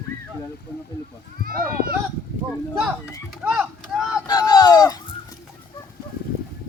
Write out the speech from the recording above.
Kilala po na kilo pa.